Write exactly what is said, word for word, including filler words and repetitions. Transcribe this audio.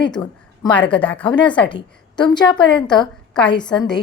मार्ग दाखवण्यासाठी तुमच्यापर्यंत काही संदेश.